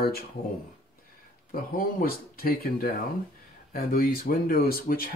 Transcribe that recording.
Home. The home was taken down, and these windows, which